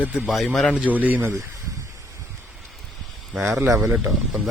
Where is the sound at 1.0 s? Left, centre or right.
Right.